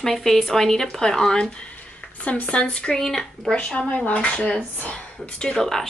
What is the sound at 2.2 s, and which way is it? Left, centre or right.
Speech, left.